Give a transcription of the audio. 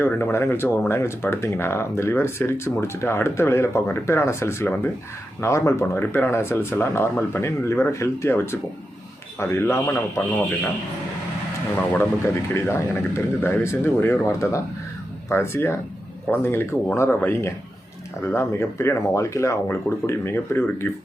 ஒரு 2 மணி நேரம் கழிச்சு, 1 மணி நேரம் கழிச்சு படுத்திங்கன்னா அந்த லிவர் செரித்து முடிச்சுட்டு அடுத்த வேலையில் பார்க்கும். ரிப்பேர் ஆன செல்ஸில் வந்து நார்மல் பண்ணும். ரிப்பேர் ஆன செல்ஸ் எல்லாம் நார்மல் பண்ணி லிவரை ஹெல்த்தியாக வச்சுக்கும். அது இல்லாமல் நம்ம பண்ணோம் அப்படின்னா நம்ம உடம்புக்கு அது கெடி தான். எனக்கு தெரிஞ்சு தயவு செஞ்சு ஒரே ஒரு வார்த்தை தான், பசியை குழந்தைங்களுக்கு உணர வைங்க. அதுதான் மிகப்பெரிய நம்ம வாழ்க்கையில் அவங்களுக்கு கொடுக்கக்கூடிய மிகப்பெரிய ஒரு கிஃப்ட்.